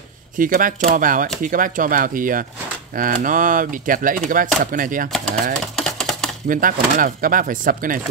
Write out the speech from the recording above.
Khi các bác cho vào ấy, khi các bác cho vào thì nó bị kẹt lẫy thì các bác sập cái này cho em. Đấy. Nguyên tắc của nó là các bác phải sập cái này xuống.